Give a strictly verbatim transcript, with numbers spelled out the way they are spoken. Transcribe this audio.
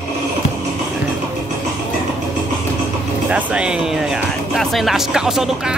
Tá saindo, cara. Tá saindo das calças do cara.